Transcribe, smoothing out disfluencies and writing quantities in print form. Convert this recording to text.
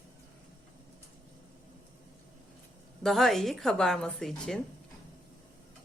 Daha iyi kabarması için.